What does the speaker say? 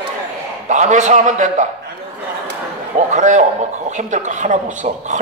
나눠서 하면 된다. 뭐 그래요. 뭐 그거 힘들 거 하나도 없어.